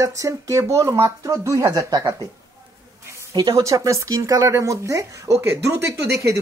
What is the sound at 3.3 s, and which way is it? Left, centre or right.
Speech, right.